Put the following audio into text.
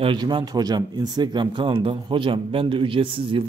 Ercüment Hocam Instagram kanalından hocam ben de ücretsiz yıldız